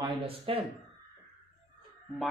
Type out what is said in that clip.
-10.